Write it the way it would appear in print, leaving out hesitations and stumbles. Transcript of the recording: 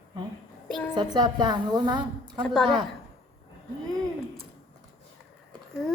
แซ่บๆจ้าโอ้ยมาคำสุดท้าย